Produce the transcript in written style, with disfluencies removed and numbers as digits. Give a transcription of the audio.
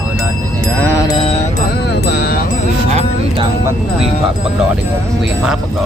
Quy pháp quy tăng bất quy Phật bất đọa địa ngục, quy pháp bất đọa.